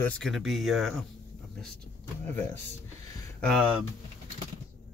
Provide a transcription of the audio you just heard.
It's going to be, oh, I missed my vest.